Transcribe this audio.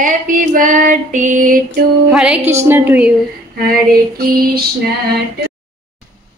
Happy birthday to Hare Krishna to you. Hare Krishna.